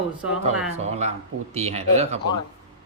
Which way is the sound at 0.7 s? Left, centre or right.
Right.